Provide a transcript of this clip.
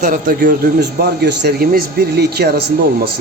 Tarafta gördüğümüz bar göstergemiz 1 ile 2 arasında olması.